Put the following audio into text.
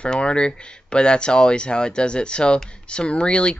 Order, but that's always how it does it. So some really